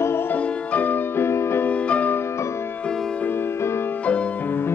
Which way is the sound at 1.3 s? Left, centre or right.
Left.